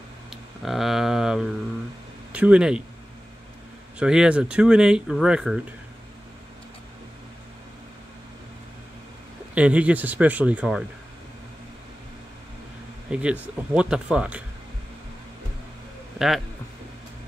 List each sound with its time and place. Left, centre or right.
0.3 s a sound: centre
2.3 s speech: centre
4.0 s speech: centre
9.6 s speech: centre
13.1 s speech: centre